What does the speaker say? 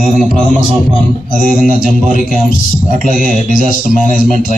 అదేవిధంగా ప్రథమ సోపాన్, అదేవిధంగా జంబోరీ క్యాంప్స్, అట్లాగే డిజాస్టర్ మేనేజ్మెంట్.